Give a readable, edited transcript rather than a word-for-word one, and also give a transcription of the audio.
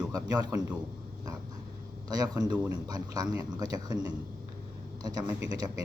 อยู่กับยอดคนดูนะครับ ถ้ายอดคนดู 1,000 ครั้งเนี่ยมันก็จะขึ้น 1 ถ้าจำไม่ผิดก็จะเป็น